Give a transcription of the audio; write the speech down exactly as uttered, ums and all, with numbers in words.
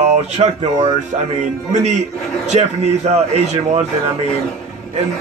Chuck Norris, I mean, many Japanese, uh, Asian ones, and I mean, and.